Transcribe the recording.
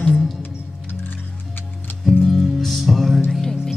A spark.